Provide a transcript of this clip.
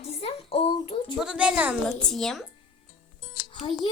Gizem olduğu çok Bunu ben anlatayım. Hayır.